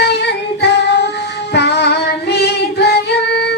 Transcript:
పాణిద్వయం.